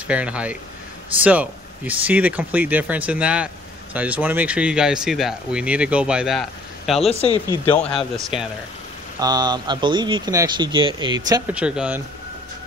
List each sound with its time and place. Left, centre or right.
0.1 s speech: centre
7.0 s speech: centre
8.2 s speech: centre
9.2 s speech: centre